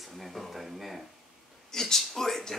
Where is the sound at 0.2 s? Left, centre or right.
Centre.